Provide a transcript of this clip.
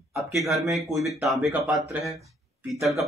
आपके घर में कोई भी तांबे का पात्र है, पीतल का।